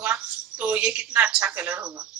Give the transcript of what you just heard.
तो ये कितना अच्छा कलर होगा।